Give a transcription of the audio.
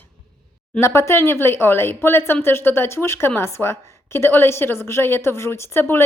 Na patelnię wlej olej. Polecam też dodać łyżkę masła. Kiedy olej się rozgrzeje, to wrzuć cebulę.